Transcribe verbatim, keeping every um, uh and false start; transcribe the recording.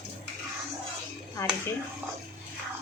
આ રીતે.